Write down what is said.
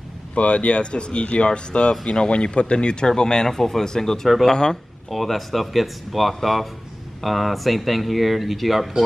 But yeah, it's just EGR stuff. You know, when you put the new turbo manifold for the single turbo, all that stuff gets blocked off. Same thing here, EGR port.